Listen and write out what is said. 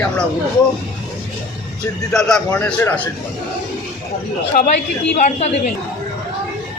আমরা উঠব সিদ্ধিদাতা গণেশের আশীর্বাদ। সবাইকে কি বার্তা দেবেন?